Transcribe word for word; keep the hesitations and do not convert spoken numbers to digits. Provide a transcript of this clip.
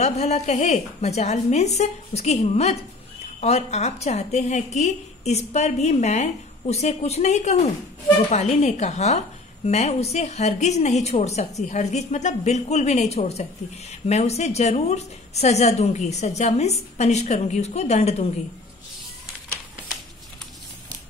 भला कहे। मजाल मीन्स उसकी हिम्मत। और आप चाहते हैं कि इस पर भी मैं उसे कुछ नहीं कहूँ। गोपाली ने कहा, मैं उसे हरगिज नहीं छोड़ सकती। हरगिज मतलब बिल्कुल भी नहीं छोड़ सकती। मैं उसे जरूर सजा दूंगी। सजा मीन्स पनिश करूंगी, उसको दंड दूंगी।